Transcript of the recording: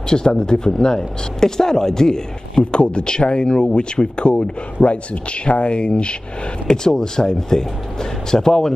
Just under different names. It's that idea. We've called the chain rule, which we've called rates of change. It's all the same thing. So if I want